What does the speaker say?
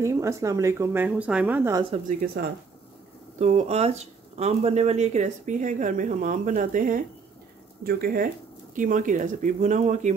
अस्सलाम वालेकुम, मैं हूँ साइमा दाल सब्ज़ी के साथ। तो आज आम बनने वाली एक रेसिपी है, घर में हम आम बनाते हैं, जो कि है कीमा की रेसिपी। भुना हुआ कीमा।